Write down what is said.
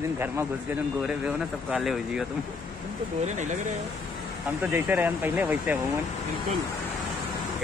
दिन घर में घुस के जो गोरे हुए हो ना, सब काले हो जियो तुम। तुम तो गोरे नहीं लग रहे हो। हम तो जैसे रहे हम पहले वैसे हो। बिल्कुल।